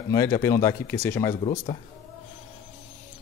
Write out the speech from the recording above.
Não é de AP não dá aqui porque seja mais grosso, tá?